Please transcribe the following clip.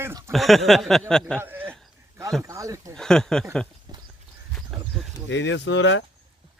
ఏం చేస్తున్నావురా?